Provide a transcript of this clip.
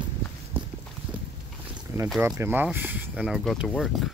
Gonna drop him off, then I'll go to work.